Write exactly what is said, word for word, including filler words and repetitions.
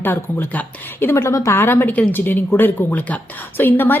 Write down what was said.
இருக்கும் உங்களுக்கு. இது மட்டும் இல்லாமல் பேராமெடிக்கல் இன்ஜினியரிங் கூட இருக்குது உங்களுக்கு. ஸோ இந்த மாதிரி.